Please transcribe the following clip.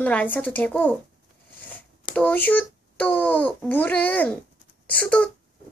안 사도 되고, 또 물은 수도.